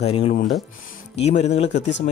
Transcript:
കാര്യങ്ങളുമുണ്ട്. ഈ മരുന്നുകൾ കൃത്യസമയത്ത്.